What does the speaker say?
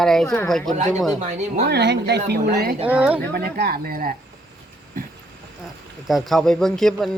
อะไรซุ่มข่อยกินซุมื้อ โอ้ย แฮ่งได้ฟีลเลย ได้บรรยากาศเลยแหละ ก็เข้าไปเบิ่งคลิปอัน